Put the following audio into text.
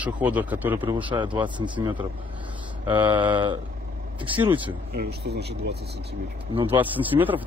Пешеходах, которые превышают 20 сантиметров. Фиксируете? Что значит 20 сантиметров? Ну, 20 сантиметров.